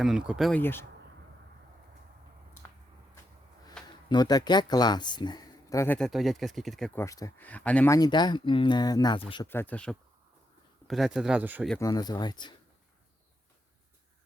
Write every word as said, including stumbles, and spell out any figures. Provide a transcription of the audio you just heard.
Ну, купила є ще. Ну таке класне. Треба знати того дядька, скільки таке коштує. А нема ніде м, е, назви, щоб питатися, щоб питатися зразу, що, як воно називається.